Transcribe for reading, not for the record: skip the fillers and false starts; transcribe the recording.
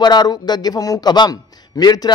Baraaruu gaggeeffamuu qaba.